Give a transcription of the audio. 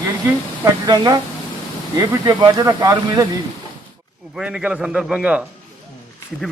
గెలిచి ఖచ్చితంగా ఏపించే బాధ్యత కారు మీద నీది. ఉప ఎన్నికల సందర్భంగా.